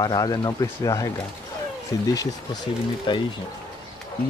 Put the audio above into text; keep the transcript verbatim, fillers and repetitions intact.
Parada, não precisa regar. Você deixa esse procedimento aí, gente. E